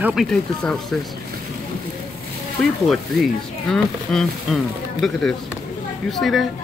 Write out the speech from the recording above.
Help me take this out, sis. We bought these. Look at this. You see that?